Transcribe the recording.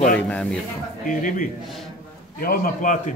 Govori me, Mirko. I ribi. Ja odmah platim.